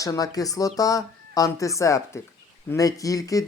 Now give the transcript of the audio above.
Кислота – антисептик не тільки.